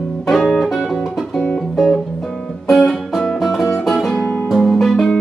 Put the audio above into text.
(no speech)